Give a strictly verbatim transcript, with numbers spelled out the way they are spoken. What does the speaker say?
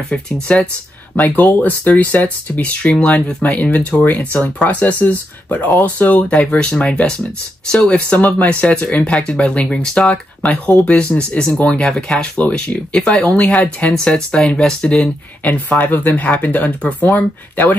Or fifteen sets. My goal is thirty sets to be streamlined with my inventory and selling processes, but also diverse in my investments. So if some of my sets are impacted by lingering stock, my whole business isn't going to have a cash flow issue. If I only had ten sets that I invested in and five of them happened to underperform, that would